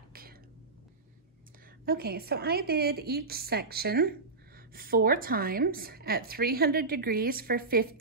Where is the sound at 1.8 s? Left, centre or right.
Right.